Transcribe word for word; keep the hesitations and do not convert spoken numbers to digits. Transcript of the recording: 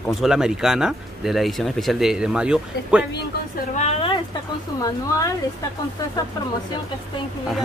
Consola americana de la edición especial de, de Mario. Está bien conservada, está con su manual, está con toda esa promoción que está incluida.